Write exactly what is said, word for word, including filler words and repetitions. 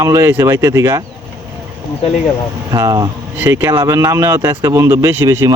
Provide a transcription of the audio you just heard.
লই আইছে বাইতে থেকে। হ্যাঁ, সেই ক্লাবের নাম নেওয়াতে আজকে বন্ধু বেশি বেশি।